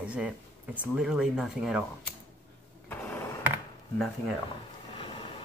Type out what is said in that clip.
Is it? It's literally nothing at all. Nothing at all.